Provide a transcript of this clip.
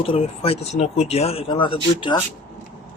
আমি পাইতেছি না খুঁজা, এখানে আছে দুইটা।